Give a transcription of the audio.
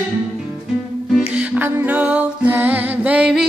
I know that, baby.